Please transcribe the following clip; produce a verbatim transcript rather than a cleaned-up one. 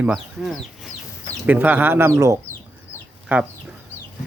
บ่ อืม เป็นพาหะนำโลกครับ